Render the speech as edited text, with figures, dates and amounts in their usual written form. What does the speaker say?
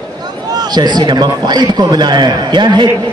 Jersey number 5 को बुलाया है। क्या है?